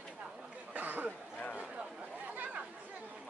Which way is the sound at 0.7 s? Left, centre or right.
Right.